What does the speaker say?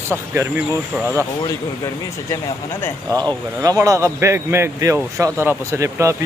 سخت ګرمي مو شو راځه. اوړي ګرمي څه جمع خو نه ده. او کنه نه مړه، هغه بیګ میګ دی او شاته را پسې لپټاپ.